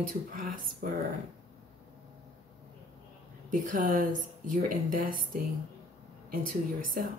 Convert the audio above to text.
To prosper because you're investing into yourself.